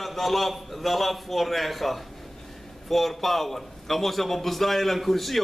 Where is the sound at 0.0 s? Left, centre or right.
Centre.